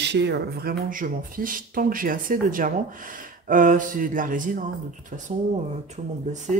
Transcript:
Vraiment, je m'en fiche. Tant que j'ai assez de diamants, c'est de la résine, hein, de toute façon, tout le monde le sait.